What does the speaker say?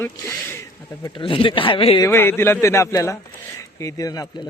आता पेट्रोल काय हे दिलं त्याने आपल्याला, हे दिलं ना आपल्याला.